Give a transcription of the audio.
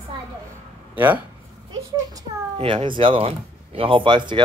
Yeah? Yeah, here's the other one. You gonna hold both together?